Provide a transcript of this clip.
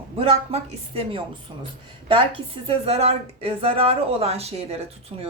Bırakmak istemiyor musunuz? Belki size zararı olan şeylere tutunuyorsunuz.